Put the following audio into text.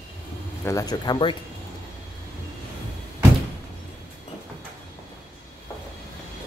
Electric handbrake.